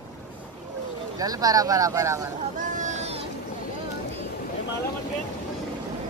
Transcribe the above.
चल बरा बरा बरा बरा.